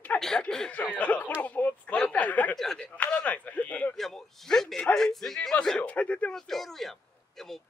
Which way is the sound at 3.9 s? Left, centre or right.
Centre.